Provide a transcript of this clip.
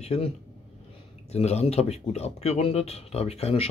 Hin. Den Rand habe ich gut abgerundet, da habe ich keine